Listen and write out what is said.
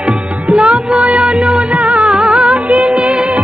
নব অনুরাগিনী।